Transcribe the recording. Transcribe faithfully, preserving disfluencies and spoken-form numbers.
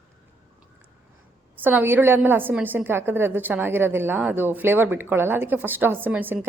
So ನಾವು ಈರುಳ್ಳಿ ಆದಮೇಲೆ ಹಸಿಮೆಣ್ಸಿನ್ಕಾಯಿ ಹಾಕಿದ್ರೆ ಅದು ಚೆನ್ನಾಗಿರೋದಿಲ್ಲ, ಅದು ಫ್ಲೇವರ್ ಬಿಟ್ಕೊಳ್ಳಲ್ಲ. ಅದಕ್ಕೆ ಫಸ್ಟು ಹಸಿಮೆಣ್ಸಿನ್ಕಾಯಿ.